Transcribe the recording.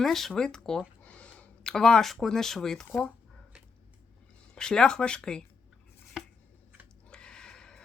Не швидко. Важко, не швидко. Шлях важкий.